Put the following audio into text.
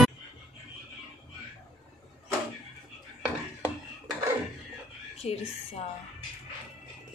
Khirsa.